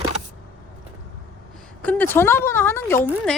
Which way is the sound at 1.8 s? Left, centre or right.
Centre.